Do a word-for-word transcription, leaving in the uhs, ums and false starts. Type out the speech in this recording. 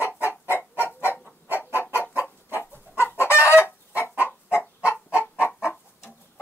(no speech)